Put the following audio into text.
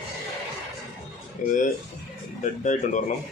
ഇത് ഡെഡായിട്ടുണ്ട് ഒരെണ്ണം.